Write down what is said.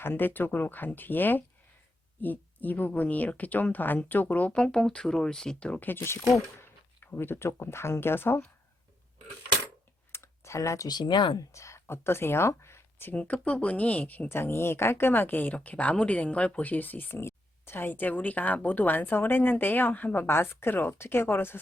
반대쪽으로 간 뒤에 이 부분이 이렇게 좀 더 안쪽으로 뽕뽕 들어올 수 있도록 해주시고 여기도 조금 당겨서 잘라주시면, 자, 어떠세요? 지금 끝부분이 굉장히 깔끔하게 이렇게 마무리된 걸 보실 수 있습니다. 자, 이제 우리가 모두 완성을 했는데요. 한번 마스크를 어떻게 걸어서